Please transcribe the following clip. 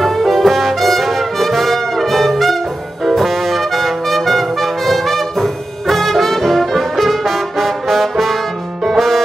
(no speech)